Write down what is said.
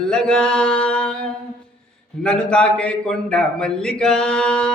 చల్లగా నన్ను తాకే కొండ మల్లిక.